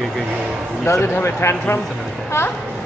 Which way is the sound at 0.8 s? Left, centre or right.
Left.